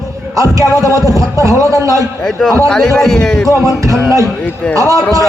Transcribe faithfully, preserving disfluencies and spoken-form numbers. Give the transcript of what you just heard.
আজকে আমাদের মধ্যে সাত্তার হাওলাদার নাই, এই তো আবার কালীবাড়ি, সিদ্দিকুর রহমান খান নাই, আবার তারা।